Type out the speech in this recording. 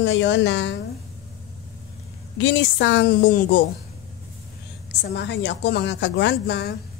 Ngayon ng ginisang munggo. Samahan niyo ako, mga ka-grandma.